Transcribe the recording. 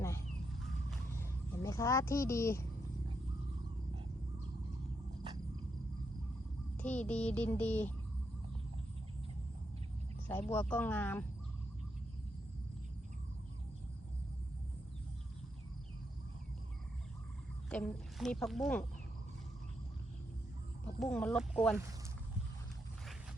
นะ เห็นไหมคะที่ดี ที่ดีดินดี สายบัวก็งาม แต่มีผักบุ้ง ผักบุ้งมันรบกวน